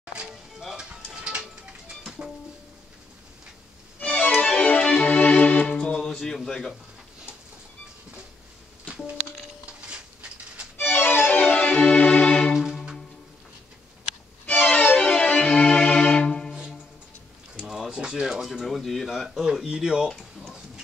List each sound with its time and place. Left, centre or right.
0.0 s music: centre
0.3 s music: centre
0.7 s music: centre
4.0 s music: left
4.9 s music: left
5.9 s music: centre
9.7 s a sound: right
10.8 s music: left
14.4 s music: left
16.3 s music: centre
17.6 s a sound: centre
18.3 s a sound: centre
20.1 s a sound: centre